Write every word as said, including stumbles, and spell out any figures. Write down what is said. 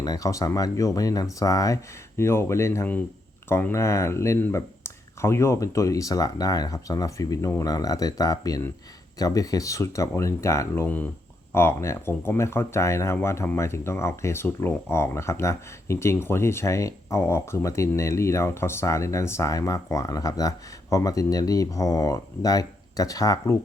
นั้นเขาสามารถโยกไปเล่นทางซ้าย โยกไปเล่นทางกองหน้าเล่นแบบเขาโยกเป็นตัวอิสระได้นะครับสำหรับฟีร์มิโน่นะและอาร์เตต้าเปลี่ยนกาเบรียลเฆซุสกับโอเลนการ์ดลงออกเนี่ยผมก็ไม่เข้าใจนะครับว่าทำไมถึงต้องเอาเคซุสลงออกนะครับนะจริงๆควรที่ใช้เอาออกคือมาร์ตินเนลลี่แล้วทอสซาเล่นด้านซ้ายมากกว่านะครับนะเพราะมาร์ตินเนลลี่พอได้กระชากลูก